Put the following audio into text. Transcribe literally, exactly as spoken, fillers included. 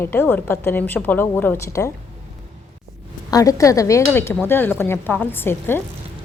ஒரு பத்து நிமிஷம் போல் ஊற வச்சுட்டேன். அடுத்து அதை வேக வைக்கும் போது அதில் கொஞ்சம் பால் சேர்த்து.